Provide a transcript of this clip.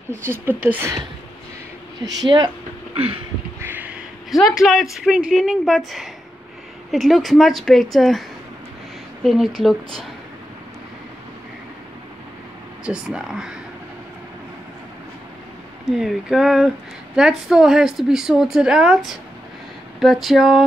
Let's just put this here. It's not like spring cleaning, but it looks much better than it looked just now. There we go. That still has to be sorted out, but yeah.